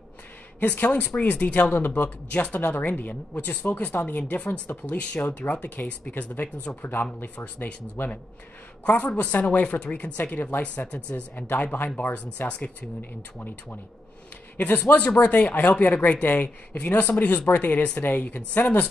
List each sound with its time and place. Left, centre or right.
0.6 s speech: left
1.7 s speech: left
4.5 s speech: left
4.9 s speech: left
11.4 s speech: left
12.4 s speech: left
14.6 s speech: left